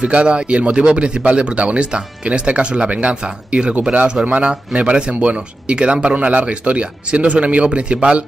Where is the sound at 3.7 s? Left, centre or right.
Right.